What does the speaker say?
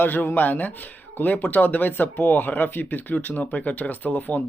Навіть в мене. Коли я почав дивитися по графі, підключено, наприклад, через телефон.